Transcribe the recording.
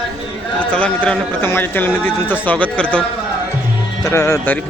तर चला मित्रांनो, प्रथम माझ्या चॅनलमध्ये तुमचं स्वागत करतो. तर दरी.